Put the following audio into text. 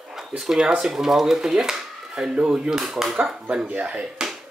इसको यहाँ से घुमाओगे तो ये हेलो यूनिकॉर्न का बन गया है।